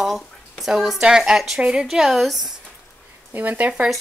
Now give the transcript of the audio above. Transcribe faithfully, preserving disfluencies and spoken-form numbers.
So we'll start at Trader Joe's. We went there first.